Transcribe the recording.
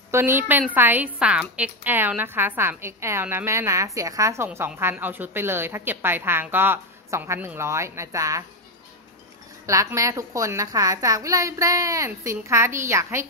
ตัวนี้เป็นไซส์ 3XL นะคะ 3XL นะแม่นะ เสียค่าส่ง 2,000 เอาชุดไปเลย ถ้าเก็บปลายทางก็ 2,100 นะจ๊ะ รักแม่ทุกคนนะคะ จากวิไลแบรนด์ สินค้าดีอยากให้